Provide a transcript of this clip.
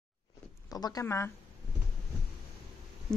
宝宝干嘛？